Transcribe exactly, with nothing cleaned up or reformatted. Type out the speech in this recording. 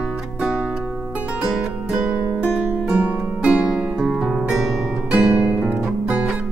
(no speech)